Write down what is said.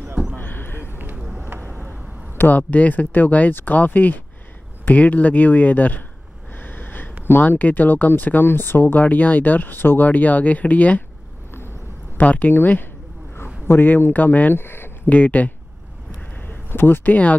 तो आप देख सकते हो गाइज काफ़ी भीड़ लगी हुई है इधर। मान के चलो कम से कम 100 गाड़ियाँ इधर, 100 गाड़ियाँ आगे खड़ी है पार्किंग में। और ये उनका मेन गेट है। पूछते हैं।